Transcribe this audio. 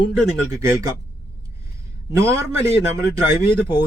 നിങ്ങൾക്ക് കേൾക്കാം. നോർമലി നമ്മൾ ഡ്രൈവ് ചെയ്ത് പോകുന്ന